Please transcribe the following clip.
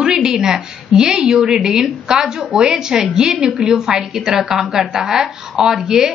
uridine है, ये uridine का जो OH है ये न्यूक्लियोफाइल की तरह काम करता है और ये